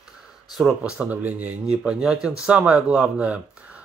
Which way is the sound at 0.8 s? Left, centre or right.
Centre.